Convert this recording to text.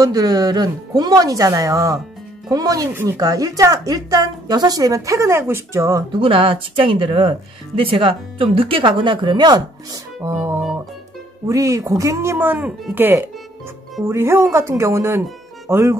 직원들은 공무원이잖아요. 공무원이니까 일단 6시 되면 퇴근하고 싶죠. 누구나 직장인들은. 근데 제가 좀 늦게 가거나 그러면 우리 고객님은 이게 우리 회원 같은 경우는 얼굴